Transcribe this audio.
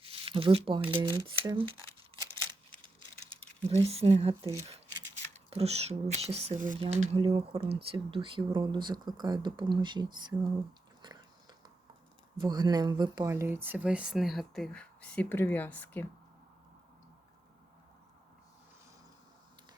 Випалюється весь негатив. Прошу вищі сили, янголів, охоронців, духів роду, закликаю, допоможіть, сила вогнем випалюється весь негатив, всі прив'язки.